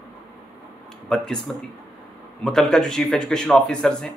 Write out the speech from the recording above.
बदकिस्मती, मुतलका जो chief education officers हैं।